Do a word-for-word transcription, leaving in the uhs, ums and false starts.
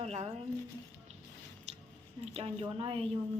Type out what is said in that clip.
Lỡ cho vô nó dùng.